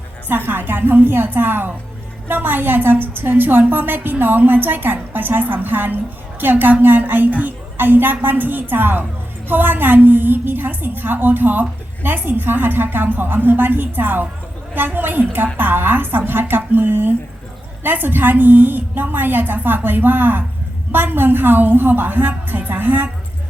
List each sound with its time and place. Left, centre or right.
0.3 s a woman's voice: right